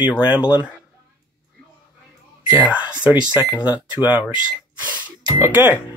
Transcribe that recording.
Ramblin'. Yeah, 30 seconds, not 2 hours. Okay.